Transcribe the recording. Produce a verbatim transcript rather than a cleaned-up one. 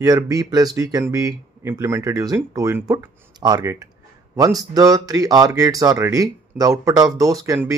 Here B plus D can be implemented using two input OR gate. Once the three OR gates are ready, the output of those can be